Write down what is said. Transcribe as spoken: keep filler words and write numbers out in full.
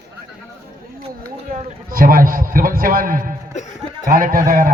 ಶಬಾಷ್, triple seven ಕಾಲೆಟ್ ಆಟಗಾರ.